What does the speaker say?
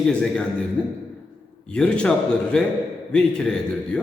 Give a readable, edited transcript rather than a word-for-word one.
Gezegenlerinin yarıçapları R ve 2R'dir diyor.